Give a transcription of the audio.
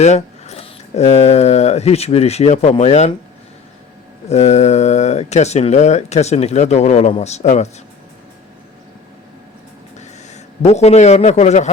Hiçbir işi yapamayan kesinlikle doğru olamaz. Evet. Bu konuya örnek olacak.